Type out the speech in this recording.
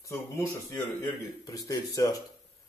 Sev glušas ir irgi pristeit sešt.